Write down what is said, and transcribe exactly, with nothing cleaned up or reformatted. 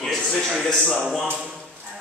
It's literally this slow. One.